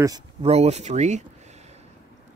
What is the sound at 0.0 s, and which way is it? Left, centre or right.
Speech, centre.